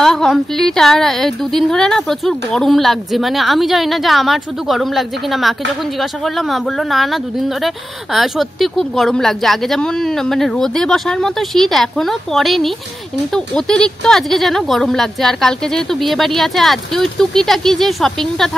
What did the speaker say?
Complete. আর দুদিন ধরে না প্রচুর গরম লাগছে, মানে আমি জানি না যে আমার শুধু গরম লাগছে কিনা। মাকে যখন জিজ্ঞাসা করলাম মা বললো না না দুদিন ধরে সত্যি খুব গরম লাগছে। আগে যেমন মানে রোদে বসার মতো শীত এখনও পড়েনি, কিন্তু অতিরিক্ত আজকে যেন গরম লাগছে। আর কালকে যেহেতু বিয়ে বাড়ি আছে, আজকে ওই টুকিটাকি যে শপিংটা